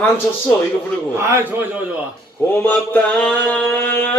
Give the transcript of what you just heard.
망쳤어 이거 부르고. 아, 좋아 좋아 좋아. 고맙다.